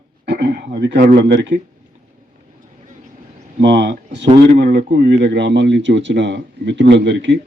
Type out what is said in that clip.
అధికారులందరికీ, మా సోదరిమణులకు, వివిధ గ్రామాల నుంచి వచ్చిన మిత్రులందరికీ.